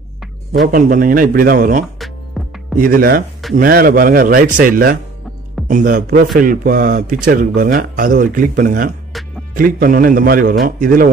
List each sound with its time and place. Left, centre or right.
0.7 s a man's voice: right
2.4 s music: centre
2.8 s a man's voice: right